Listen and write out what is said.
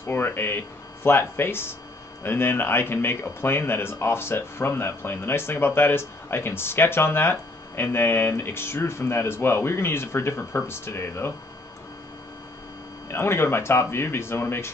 Or a flat face, and then I can make a plane that is offset from that plane. The nice thing about that is I can sketch on that and then extrude from that as well. We're going to use it for a different purpose today though. And I want to go to my top view because I want to make